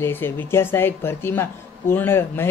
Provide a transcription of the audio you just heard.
લેશે. વિદ્યા સહાયક ભરતીમાં પૂર્ણ.